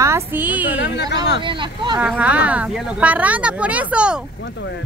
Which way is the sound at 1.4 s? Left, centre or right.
Right.